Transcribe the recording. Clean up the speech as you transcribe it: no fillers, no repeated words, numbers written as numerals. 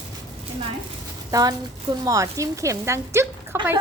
ใช่ไหม ตอนคุณหมอจิ้มเข็มดังจึ๊กเข้าไป